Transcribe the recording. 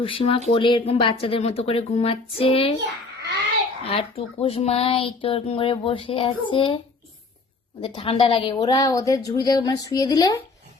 টুসিমা কোলে এরকম বাচ্চাদের মতো করে ঘুমাচ্ছে, আর টুকুস মা এই তো এরকম করে বসে আছে। ওদের ঠান্ডা লাগে, ওরা ওদের ঝুড়িতে মানে শুয়ে দিলে।